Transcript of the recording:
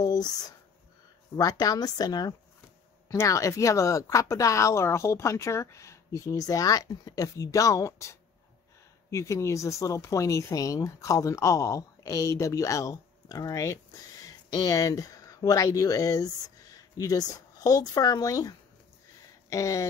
Holes right down the center. Now, if you have a Crop-A-Dile or a hole puncher, you can use that. If you don't, you can use this little pointy thing called an awl, A-W-L, all right? And what I do is you just hold firmly and